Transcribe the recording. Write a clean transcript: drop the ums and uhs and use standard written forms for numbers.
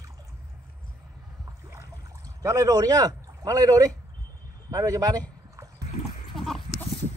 Cho lấy đồ đi nhá. Mang lấy đồ đi. Mang đồ cho ba đi.